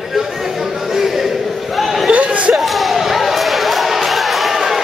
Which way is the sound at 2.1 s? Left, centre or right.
Right.